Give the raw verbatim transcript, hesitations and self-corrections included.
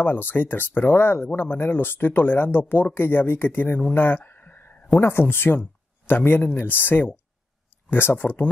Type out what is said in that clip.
A los haters, pero ahora de alguna manera los estoy tolerando porque ya vi que tienen una, una función también en el S E O. Desafortunadamente.